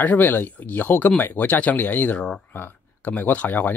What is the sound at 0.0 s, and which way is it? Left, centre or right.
Speech, left.